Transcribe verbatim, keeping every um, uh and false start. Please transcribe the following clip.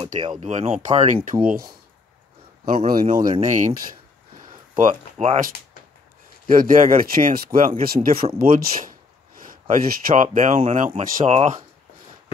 What they all do. I know a parting tool. I don't really know their names. But last the other day I got a chance to go out and get some different woods. I just chopped down and out my saw.